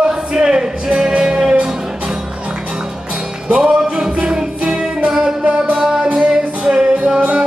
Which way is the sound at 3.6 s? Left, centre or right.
Right.